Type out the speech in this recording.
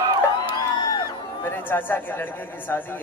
मेरे चाचा के लड़के की शादी।